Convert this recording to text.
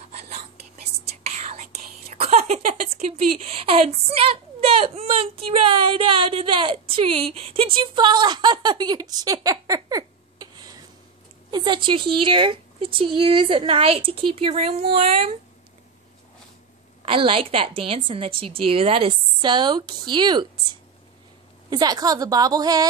Along came Mr. Alligator, quiet as can be, and snapped that monkey right out of that tree. Did you fall out of your chair? Is that your heater that you use at night to keep your room warm? I like that dancing that you do. That is so cute. Is that called the bobblehead?